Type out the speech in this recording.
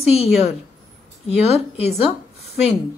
See here. Here is a fin.